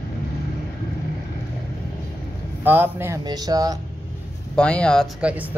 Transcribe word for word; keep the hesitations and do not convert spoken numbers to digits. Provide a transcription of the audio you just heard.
आपने हमेशा बाएं हाथ का इस।